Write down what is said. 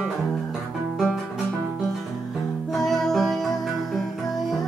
Laia, laia, laia.